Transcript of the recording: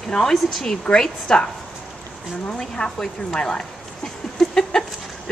Can always achieve great stuff, and I'm only halfway through my life.